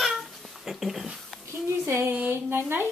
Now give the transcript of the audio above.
Can you say night night?